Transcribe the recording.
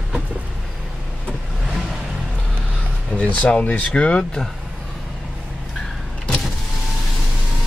Engine sound is good.